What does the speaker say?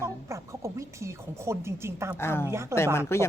ต้องปรับเข้ากับวิธีของคนจริง ๆ ตามความยากลำบาก แต่มันก็ยัง